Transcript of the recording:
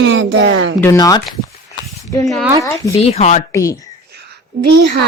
Another. Do not Do not be haughty. Be.